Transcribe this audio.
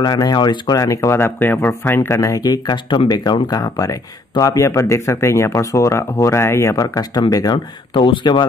आना है और स्क्रॉल आने के बाद आपको यहाँ पर फाइंड करना है कि कस्टम बैकग्राउंड कहाँ पर है। तो आप यहाँ पर देख सकते हैं यहाँ पर शो हो रहा है यहाँ पर कस्टम बैकग्राउंड। तो उसके बाद।